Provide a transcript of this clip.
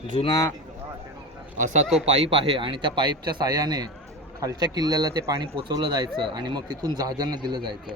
जुना असा तो पाईप आहे आणि त्या पाईपच्या साहाय्याने खालच्या किल्ल्याला ते पाणी पोचवलं जायचं आणि मग तिथून जहाजांना दिलं जायचं.